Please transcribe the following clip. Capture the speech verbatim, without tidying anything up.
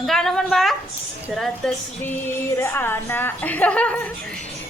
गाणं म्हण बाळा. जरा तस्वीर आना.